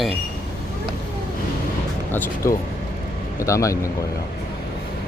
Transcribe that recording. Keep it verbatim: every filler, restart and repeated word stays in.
아직도 남아 있는 거예요.